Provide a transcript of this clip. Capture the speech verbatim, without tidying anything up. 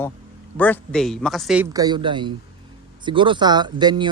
Birthday, makasave kayo dai. Siguro sa venue.